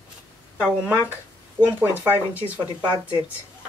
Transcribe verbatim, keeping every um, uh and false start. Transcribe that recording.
I will mark one point five inches for the back depth.